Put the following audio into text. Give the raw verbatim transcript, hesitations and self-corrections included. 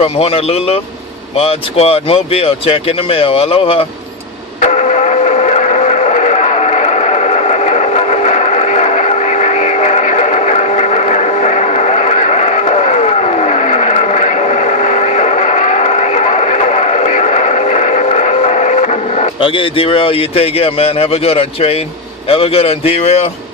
From Honolulu, Mod Squad Mobile, checking the mail. Aloha. Okay, D-Rail, you take care, man. Have a good one, train. Have a good one, D-Rail.